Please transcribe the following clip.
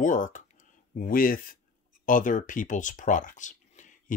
Work with other people's products.